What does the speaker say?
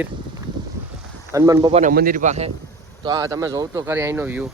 હનુમાન બાપાના મંદિર પાસે. તો આ તમે જોવ તો ખરી અહીંનો વ્યૂ.